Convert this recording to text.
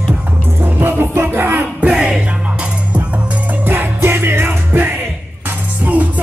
Motherfucker, I'm bad. God damn it, I'm bad. Smooth.